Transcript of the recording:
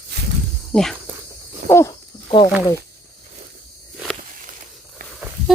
เนี่ย โอ้กองเลย